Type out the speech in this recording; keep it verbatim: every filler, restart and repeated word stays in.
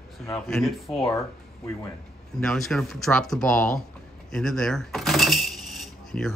So now if we And- hit four, we win. And now he's gonna drop the ball into there. And you're